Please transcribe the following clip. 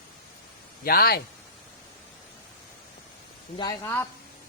ยาย คุณยายครับ